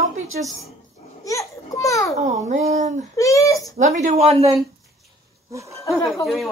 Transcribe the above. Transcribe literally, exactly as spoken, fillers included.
Don't be just... Yeah, come on. Oh, man. Please. Let me do one then. Okay, give me one.